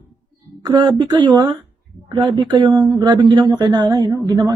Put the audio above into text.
Grabe kayo ha. Grabe kayo, grabe ginawa nyo kay nanay, no? Ginawa.